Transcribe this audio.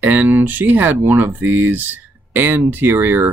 And she had one of these anterior